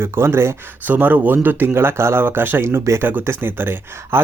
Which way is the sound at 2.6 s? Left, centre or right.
Right.